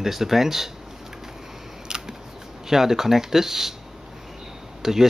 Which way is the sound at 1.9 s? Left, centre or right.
Right.